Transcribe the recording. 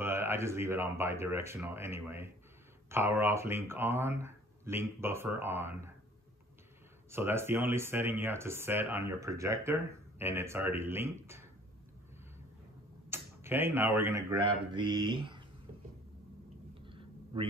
But I just leave it on bi-directional anyway. Power off, link on, link buffer on. So that's the only setting you have to set on your projector, and it's already linked. Okay, now we're gonna grab the